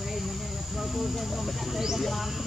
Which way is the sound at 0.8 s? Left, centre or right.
Centre.